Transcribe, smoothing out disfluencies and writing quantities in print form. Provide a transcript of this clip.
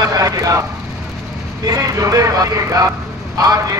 के खिलाफ, इसी जुमलेबाजी के खिलाफ आज।